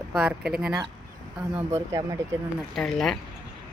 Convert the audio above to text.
പാർക്കിലിങ്ങനെ നോമ്പ് തുറക്കാൻ വേണ്ടിയിട്ട് നിന്നിട്ടുള്ള.